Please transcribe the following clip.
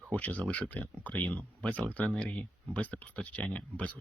Хоче залишити Україну без електроенергії, без теплопостачання, без.